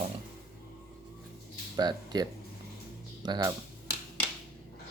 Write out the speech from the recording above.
287 นะครับ